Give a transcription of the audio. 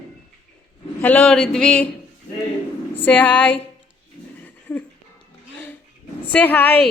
Hello Ridvi, say hi, say hi.